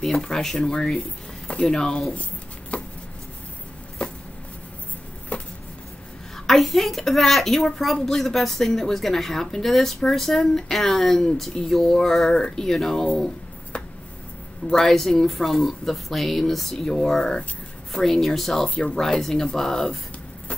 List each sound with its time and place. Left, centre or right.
0.0 s a woman's voice: centre
2.7 s chopping: left
4.0 s a sound: left
5.3 s a sound: left
6.3 s a woman's voice: centre
14.7 s a woman's voice: centre